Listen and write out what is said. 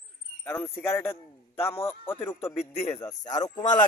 কারণ সিগারেটের দাম অতিরিক্ত বৃদ্ধি হয়ে যাচ্ছে, আরও কমা।